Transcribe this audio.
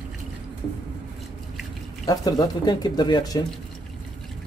After that, we can keep the reaction.